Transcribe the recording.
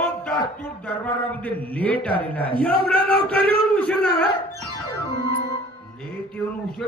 2 तास तू दरबारामध्ये लेट आलेला आहे. एवढ्या लवकर येऊन उशीर झाला? लेट येऊन उशीर.